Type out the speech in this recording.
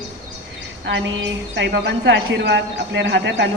आणि साईबाबांचा आशीर्वाद आपल्या राहत्या तालुक्यात.